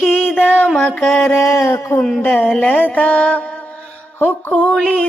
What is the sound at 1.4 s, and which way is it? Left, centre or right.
Speech, left.